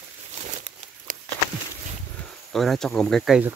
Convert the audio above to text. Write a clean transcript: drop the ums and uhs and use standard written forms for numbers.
Tôi đã chọc được một cái cây rồi.